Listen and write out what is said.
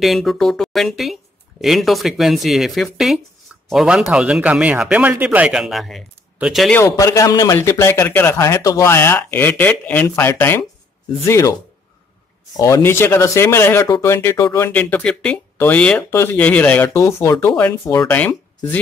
Into 220 into frequency है 50 और 1000 का हमें यहाँ पे मल्टीप्लाई करना है। तो चलिए ऊपर का हमने मल्टीप्लाई करके रखा है तो वो आया 8 8 एंड 5 टाइम 0 और नीचे का तो सेम ही रहेगा 220 220 इंटू 50, तो ये तो यही रहेगा 242 एंड 4 टाइम।